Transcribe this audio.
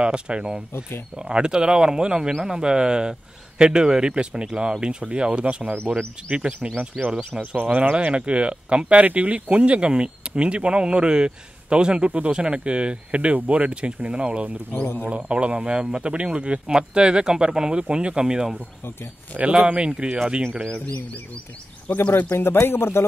Arrest ஆகிடும். அடுத்த தடவை வரும்போது நம்ம வேணால் நம்ம ஹெட்டு ரீப்ளேஸ் பண்ணிக்கலாம் அப்படின்னு சொல்லி அவர் தான் சொன்னார். போர் ஹெட் ரீப்ளேஸ் பண்ணிக்கலாம்னு சொல்லி அவர் தான் சொன்னார். ஸோ அதனால் எனக்கு கம்பேரிட்டிவ்லி கொஞ்சம் கம்மி. மிஞ்சி போனால் இன்னொரு 1000 to 2000 எனக்கு ஹெட்டு போர் ஹெட் சேஞ்ச் பண்ணியிருந்தேன்னா அவ்வளோ வந்திருக்கும். அவ்வளோதான். மற்றபடி உங்களுக்கு மற்ற இதை கம்பேர் பண்ணும்போது கொஞ்சம் கம்மி தான் ப்ரோ. எல்லாமே அதிகம் கிடையாது. அதிகம் கிடையாது. Okay okay bro, இப்போ இந்த பைக்கை பொறுத்தளவு.